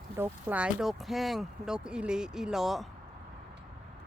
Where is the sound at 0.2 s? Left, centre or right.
Centre.